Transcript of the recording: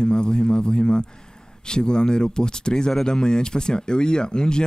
Rimar, vou rimar, vou rimar. Chego lá no aeroporto 3 horas da manhã, tipo assim, ó, eu ia um dia.